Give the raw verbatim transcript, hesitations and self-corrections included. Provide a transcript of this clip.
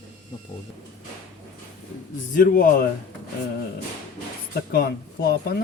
На паузу. Зірвали е, стакан клапана.